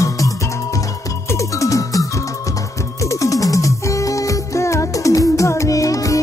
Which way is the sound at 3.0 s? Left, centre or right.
Left.